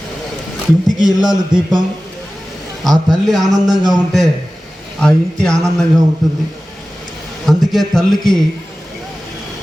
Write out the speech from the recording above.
ఇంటికి ఇల్లాలు దీపం. ఆ తల్లి ఆనందంగా ఉంటే ఆ ఇంటి ఆనందంగా ఉంటుంది. అందుకే తల్లికి.